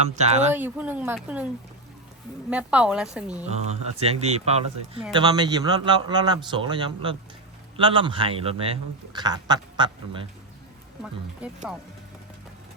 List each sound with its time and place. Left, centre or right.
0.0 s speech: right
0.5 s speech: centre
2.5 s a woman's voice: centre
3.6 s speech: right